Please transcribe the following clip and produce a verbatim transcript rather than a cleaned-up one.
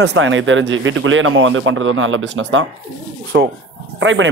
தான் எனக்கு தெரிஞ்சு. வீட்டுக்குள்ளேயே நம்ம வந்து பண்ணுறது வந்து நல்ல பிஸ்னஸ் தான். ஸோ ட்ரை பண்ணி.